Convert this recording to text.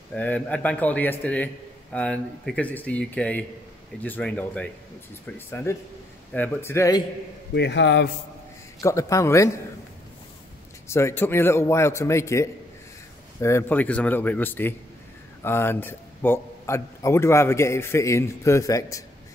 I had bank holiday yesterday, and because it's the UK, it just rained all day, which is pretty standard. But today we have got the panel in. So it took me a little while to make it, probably because I'm a little bit rusty, but I would rather get it fitting perfect.